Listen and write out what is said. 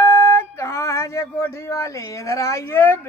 कहाँ है जे कोठी वाले, इधर आइए।